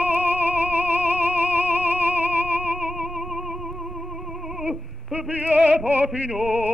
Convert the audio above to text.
Pietà, signor.